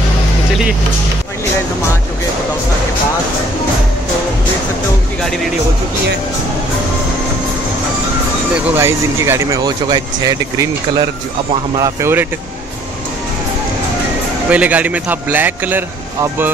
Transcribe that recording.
तो चलिए finally guys हम आ चुके हैं प्रताप सर के पास। तो देख सकते हो उनकी गाड़ी रेडी हो चुकी है। देखो गाइस इनकी गाड़ी में हो चुका है Z green colour, जो अब हमारा फेवरेट। पहले गाड़ी में था ब्लैक कलर, अब।